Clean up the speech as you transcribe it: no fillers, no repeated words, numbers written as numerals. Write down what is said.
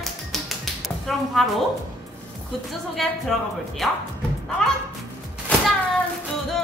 그럼 바로 굿즈 소개 들어가 볼게요. 나와라! 짠! 두둥!